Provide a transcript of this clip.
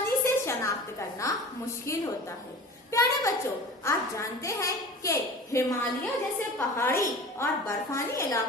से शनाख्त करना मुश्किल होता है। प्यारे बच्चों, आप जानते हैं कि हिमालय जैसे पहाड़ी और बर्फानी इलाकों।